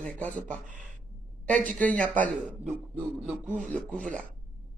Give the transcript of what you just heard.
Ne casse pas. Elle dit qu'il n'y a pas le couvre là.